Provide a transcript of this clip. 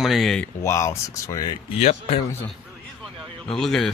28. Wow, 628. Yep, apparently so. Now look at this.